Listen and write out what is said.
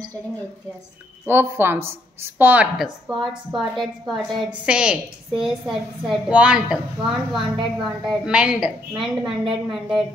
Studying 8th class. Verb forms. Spot. Spot, spotted, spotted. Say. Say, said, said. Want. Want, wanted, wanted. Mend. Mend, mended, mended.